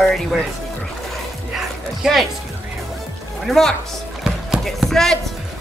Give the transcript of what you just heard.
Already wearing sneakers. Yeah. Okay. On your marks. Get set.